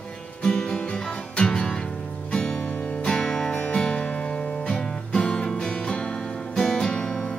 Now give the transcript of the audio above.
(no speech)